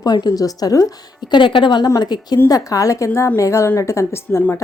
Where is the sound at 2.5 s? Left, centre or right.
Left.